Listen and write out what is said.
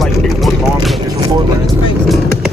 Like do one long cut, just record, man.